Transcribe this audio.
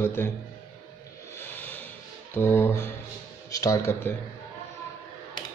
होते हैं। तो स्टार्ट करते हैं।